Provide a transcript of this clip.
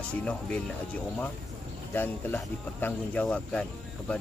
Sinoh bin Haji Omar dan telah dipertanggungjawabkan kepada